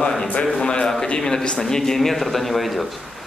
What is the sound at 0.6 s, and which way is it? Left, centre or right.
Speech, left.